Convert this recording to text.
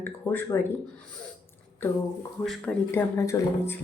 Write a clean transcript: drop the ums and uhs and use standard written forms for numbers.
ঘোষবাড়ি। তো ঘোষবাড়িতে আমরা চলে গেছি।